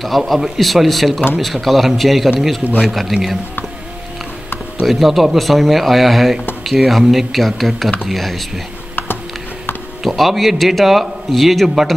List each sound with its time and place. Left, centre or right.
0.0 s a man's voice: centre
4.8 s a man's voice: centre
8.9 s a sound: left
10.0 s a man's voice: centre